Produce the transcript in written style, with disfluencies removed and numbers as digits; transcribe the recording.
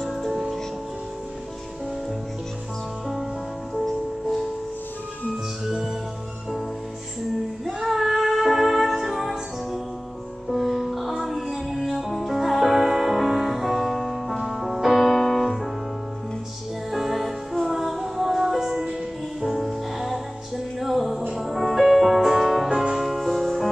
Chestnut roasting on an open fire. Jack Frost nipping at your nose.